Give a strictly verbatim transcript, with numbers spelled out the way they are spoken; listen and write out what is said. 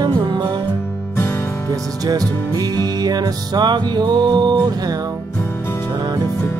The mud. Guess it's just me and a soggy old hound trying to forget.